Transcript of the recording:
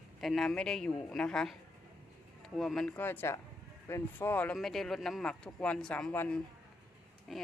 แต่น้ำไม่ได้อยู่นะคะ ถั่วมันก็จะเป็นฟ่อแล้วไม่ได้รดน้ำหมักทุกวัน3 วัน